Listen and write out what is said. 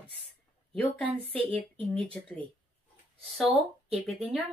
You can see it immediately. So, keep it in your